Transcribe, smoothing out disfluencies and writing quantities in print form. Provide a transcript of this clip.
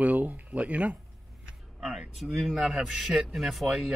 Will let you know. All right, so they did not have shit in FYE.